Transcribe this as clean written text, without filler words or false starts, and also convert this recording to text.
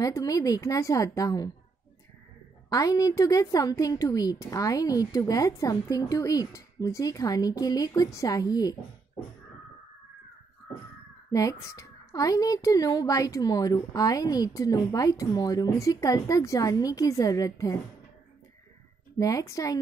मैं तुम्हें देखना चाहता हूँ। I need to get something to eat. I need to get something to eat. मुझे खाने के लिए कुछ चाहिए। Next, I need to know by tomorrow. I need to know by tomorrow. मुझे कल तक जानने की ज़रूरत है। Next, I